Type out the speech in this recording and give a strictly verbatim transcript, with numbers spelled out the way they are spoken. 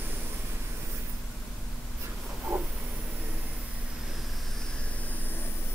(no speech)